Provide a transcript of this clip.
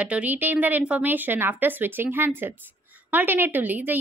to retain their information after switching handsets. Alternatively, the